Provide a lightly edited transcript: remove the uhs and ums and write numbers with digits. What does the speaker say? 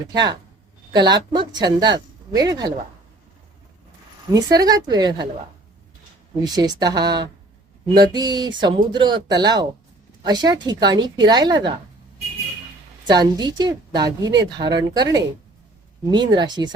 सारख्या कलात्मक छंदात वेळ घालवा. निसर्गात वेळ घालवा. विशेषतः नदी, समुद्र, तलाव अशा ठिकाणी फिरायला जा. चांदीचे दागिने धारण करणे मीन राशी.